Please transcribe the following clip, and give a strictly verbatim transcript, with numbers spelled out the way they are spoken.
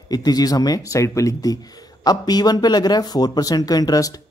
इतनी चीज हमें साइड पे लिख दी। अब पी वन पे लग रहा है फोर परसेंट का इंटरेस्ट।